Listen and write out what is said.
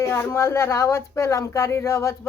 আর মালদার আওয়াজ পেলাম, গাড়ির আওয়াজ।